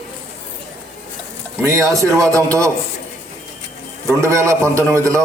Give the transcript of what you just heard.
మీ ఆశీర్వాదంతో 2019లో.